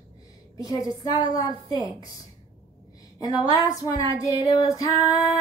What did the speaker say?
Because it's not a lot of things. And the last one I did, it was kind